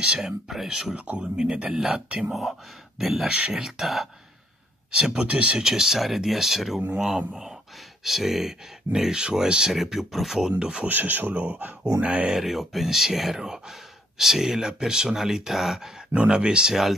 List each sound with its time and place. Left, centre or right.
0.0 s speech: centre
0.5 s speech: centre
0.9 s speech: right
1.3 s speech: centre
2.0 s speech: centre
3.0 s speech: centre
3.3 s speech: centre
4.9 s speech: centre
5.6 s speech: centre
8.0 s speech: centre
10.6 s speech: centre
10.9 s speech: right
12.3 s speech: centre
16.3 s speech: centre